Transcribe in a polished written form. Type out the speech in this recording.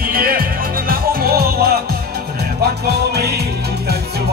Є одна умова, треба коломийку танцювати.